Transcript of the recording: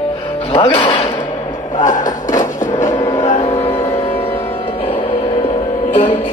भाग।